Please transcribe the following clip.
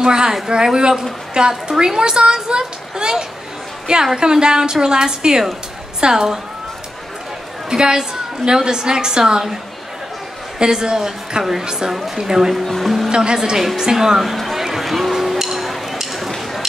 More hyped, all right? We've got 3 more songs left, I think. Yeah, we're coming down to our last few. So, if you guys know this next song, it is a cover, so if you know it, don't hesitate, sing along.